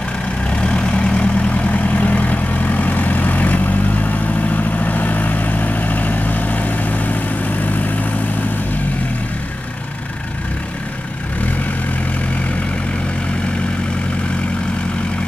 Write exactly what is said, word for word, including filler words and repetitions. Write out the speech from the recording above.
(no speech)